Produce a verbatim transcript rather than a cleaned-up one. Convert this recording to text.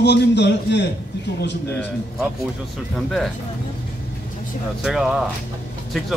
후보님들, 예, 뒤쪽으로 오시면 되겠습니다. 네, 다 보셨을 텐데 어, 제가 직접.